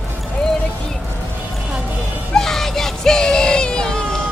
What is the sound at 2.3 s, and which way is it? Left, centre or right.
Music, centre.